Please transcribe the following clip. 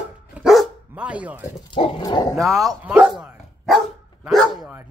My yard. No, my yard. Not your yard.